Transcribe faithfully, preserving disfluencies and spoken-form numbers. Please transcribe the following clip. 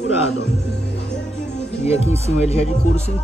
Furado, ó. E aqui em cima ele já é de couro.